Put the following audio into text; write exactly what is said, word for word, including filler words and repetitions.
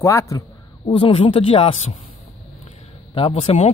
Quatro usam junta de aço. Tá? Você monta